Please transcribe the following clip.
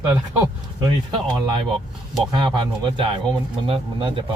แต่ถ้าเฮ้ยถ้าออนไลน์บอก 5,000ผมก็จ่ายเพราะมันน่าจะประ